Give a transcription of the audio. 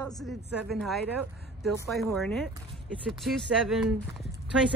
2007 Hideout built by Hornit. It's a 27